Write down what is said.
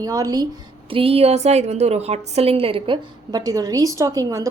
Nearly 3 இயர்ஸாக இது வந்து ஒரு ஹாட் செல்லிங்கில் இருக்குது. பட் இதோட ரீஸ்டாக்கிங் வந்து